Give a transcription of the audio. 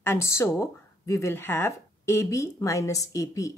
And so we will have AB minus AP.